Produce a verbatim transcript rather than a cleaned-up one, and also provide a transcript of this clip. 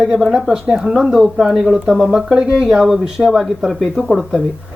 ಬರೋಣ. ಪ್ರಶ್ನೆ ಹನ್ನೊಂದು, ಪ್ರಾಣಿಗಳು ತಮ್ಮ ಮಕ್ಕಳಿಗೆ ಯಾವ ವಿಷಯವಾಗಿ ತರಬೇತು ಕೊಡುತ್ತವೆ?